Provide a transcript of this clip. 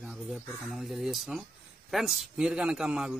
నా హృదయపూర్వక వందనాలు తెలియజేస్తున్నాను. ఫ్రెండ్స్, మీరు కనుక మా